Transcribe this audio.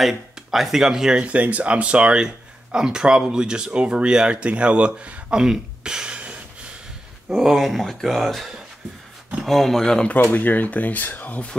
I think I'm hearing things. I'm sorry. I'm probably just overreacting hella. Oh my god. Oh my god, I'm probably hearing things. Hopefully.